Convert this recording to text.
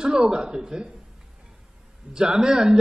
लोग आते थे, जाने।